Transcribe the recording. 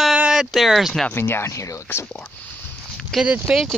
But there's nothing down here to explore. Because it's basically